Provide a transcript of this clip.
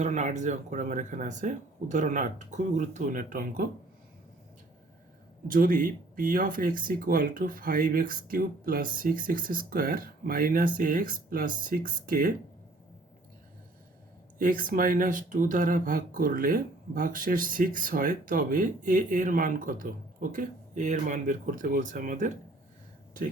উদাহরণ 8 যে অঙ্কটা আমার এখানে আছে, উদাহরণ 8 খুবই গুরুত্বপূর্ণ একটা অঙ্ক। যদি P of x equal to 5x cube plus 6x square minus x plus 6কে x minus 2 দ্বারা ভাগ করলে ভাগশেষ 6 হয়, তবে এ এর মান কত? ওকে, এ এর মান বের করতে বলছে আমাদের। ঠিক।